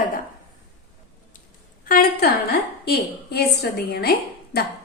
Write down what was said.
അടുത്തതാണ് A. A ശ്രദ്ധിക്കണേ. ദാ.